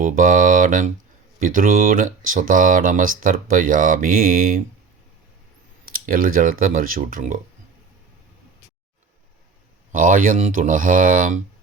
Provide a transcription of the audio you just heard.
ரூபானம் பித்ரூன் ஸ்வதா நமஸ்தர்ப்பயாமி. எள்ளு ஜலத்தை மறிச்சு விட்ருங்கோ. ஆயந்துனஹ.